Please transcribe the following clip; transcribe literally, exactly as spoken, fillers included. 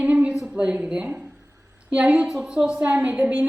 Benim YouTube'la ilgili. Yani YouTube, sosyal medya benim.